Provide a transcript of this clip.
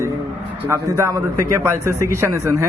আপনি তো আমাদের থেকে পাইলসের চিকিৎসা নিয়েছেন, হ্যাঁ?